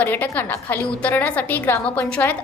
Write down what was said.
पर्यटकांना खाली उतरण्यासाठी ग्रामपंचायत.